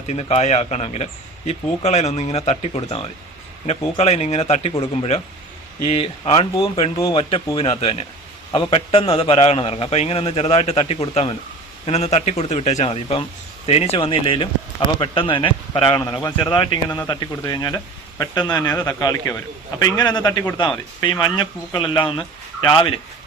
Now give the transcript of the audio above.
നിന്ന് കായാക്കണമെങ്കിൽ ഈ പൂക്കളയിലൊന്ന് ഇങ്ങനെ തട്ടി കൊടുത്താൽ മതി. പിന്നെ പൂക്കളയിൽ ഇങ്ങനെ തട്ടി കൊടുക്കുമ്പോൾ ഈ ആൺപൂവും പെൺപൂവും ഒറ്റ പൂവിനകത്ത് തന്നെ. അപ്പോൾ പെട്ടെന്ന് അത് പരാഗണം നടക്കും. അപ്പോൾ ഇങ്ങനെ ഒന്ന് ചെറുതായിട്ട് തട്ടി കൊടുത്താൽ മതി. ഇങ്ങനെ ഒന്ന് തട്ടി കൊടുത്ത് വിട്ടേച്ചാൽ മതി. ഇപ്പം തേനീച്ച വന്നില്ലെങ്കിലും അപ്പോൾ പെട്ടെന്ന് തന്നെ പരാഗണം നടക്കും. അപ്പം ചെറുതായിട്ട് ഇങ്ങനെ ഒന്ന് തട്ടി കൊടുത്തു കഴിഞ്ഞാൽ പെട്ടെന്ന് തന്നെ അത് തക്കാളിക്ക് വരും. അപ്പോൾ ഇങ്ങനെ ഒന്ന് തട്ടി കൊടുത്താൽ മതി. ഇപ്പോൾ ഈ മഞ്ഞ പൂക്കളെല്ലാം ഒന്ന് രാവിലെ